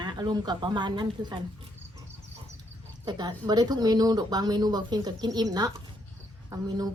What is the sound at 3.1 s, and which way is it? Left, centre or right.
A woman's voice, centre.